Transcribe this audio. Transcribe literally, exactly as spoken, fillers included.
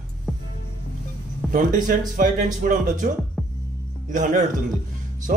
Twenty cents five cents కూడా ఉండొచ్చు, ఇది హండ్రెడ్ అవుతుంది. సో.